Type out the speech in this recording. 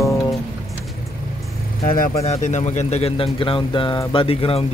So, hanapan natin ng maganda-gandang ground, body ground.